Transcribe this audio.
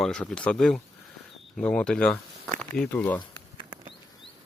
Що підсадив до мотиля і туди.